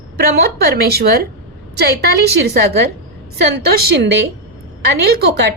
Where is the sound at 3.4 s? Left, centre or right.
Right.